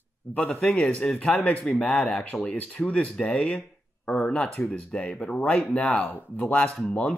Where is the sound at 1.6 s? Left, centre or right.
Centre.